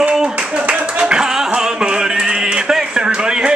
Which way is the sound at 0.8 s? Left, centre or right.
Right.